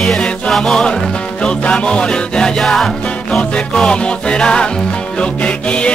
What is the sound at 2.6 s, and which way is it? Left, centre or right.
Music, centre.